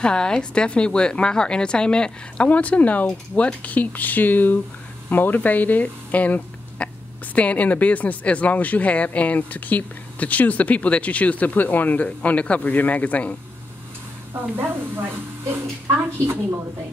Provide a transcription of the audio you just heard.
Hi, Stephanie with My Heart Entertainment. I want to know what keeps you motivated and stand in the business as long as you have, and to choose the people that you choose to put on the cover of your magazine. That was right. I keep me motivated.